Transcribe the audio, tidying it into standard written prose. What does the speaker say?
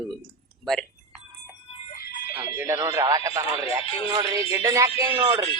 ಬರ್ರಿ. ನಮ್ ಗಿಡ ನೋಡ್ರಿ, ಅಳಕತ್ತ ನೋಡ್ರಿ. ಆಕ್ಟಿಂಗ್ ನೋಡ್ರಿ, ಗಿಡ್ಡನ ಆಕ್ಟಿಂಗ್ ನೋಡ್ರಿ.